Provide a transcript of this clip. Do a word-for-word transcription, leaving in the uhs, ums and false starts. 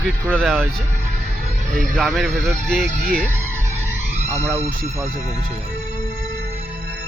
Concrete করে দেওয়া হয়েছে। এই গ্রামের ভেতর দিয়ে গিয়ে আমরা উর্সি ফলসে পৌঁছে যাব।